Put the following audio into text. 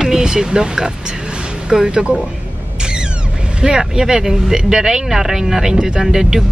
Mysigt dock att gå ut och gå. Eller jag vet inte, det regnar inte utan det.